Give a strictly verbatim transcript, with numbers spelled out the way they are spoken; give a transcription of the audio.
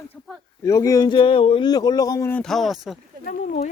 여기 이제 올라- 올라가면은 다 왔어.